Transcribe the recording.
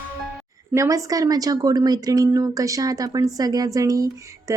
नमस्कार माझ्या गोड मैत्रिणींनो, कशा आहात आपण सगळ्याजणी? तर